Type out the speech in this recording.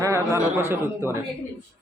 হ্যাঁ, তাহলে ওপাশে ঢুকতে পারেন।